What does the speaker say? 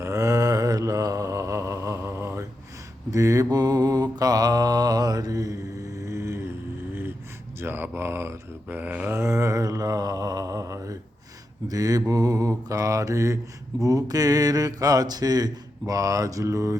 বেলায় দেব কারে, যাবার বেলায় দেব কারে, বুকের কাছে বাজলো।